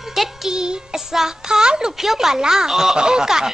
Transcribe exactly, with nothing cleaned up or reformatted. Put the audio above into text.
ဒတီအစာဖားလို့ပြောပါလား။အိုက။